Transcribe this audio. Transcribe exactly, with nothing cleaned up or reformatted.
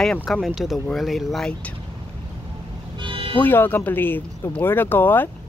I am coming to the world a light. Who y'all gonna believe? The word of God?